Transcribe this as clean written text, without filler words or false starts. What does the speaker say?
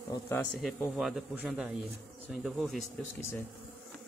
Voltar a ser repovoada por jandaíra. Isso eu ainda vou ver, se Deus quiser.